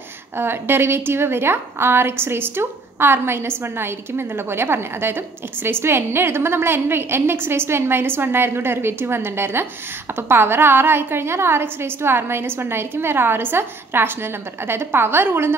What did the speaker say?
Derivative വരിക r x raise to r minus one ആയിരിക്കും എന്നുള്ള പോലെ പറഞ്ഞത്. അതായത് X raise to N എഴുതുമ്പോൾ നമ്മൾ n x raise to n minus one ആയിരുന്നു ഡെറിവേറ്റീവ് വന്നിട്ടുണ്ടായിരുന്നത്. അപ്പോൾ പവർ ആർ ആയി കഴിഞ്ഞാൽ r x raise to r minus one ആയിരിക്കും, where r is a rational number. അതായത് പവർ റൂൾ എന്ന്.